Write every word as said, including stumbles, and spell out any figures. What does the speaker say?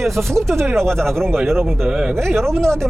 수급 조절이라고 하잖아. 그런 걸 여러분들. 그래, 여러분들한테.